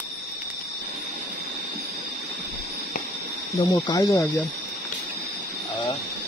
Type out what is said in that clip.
Được một cái rồi à Việt? Ờ.